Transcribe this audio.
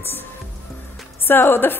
So the